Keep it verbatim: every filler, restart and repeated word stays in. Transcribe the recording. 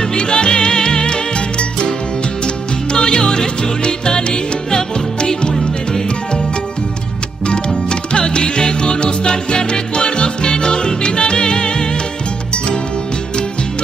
Olvidaré. No llores, cholita linda, por ti volveré. Aquí dejo nostalgia, recuerdos que no olvidaré.